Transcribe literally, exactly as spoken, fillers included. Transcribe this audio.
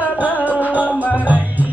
मरैया।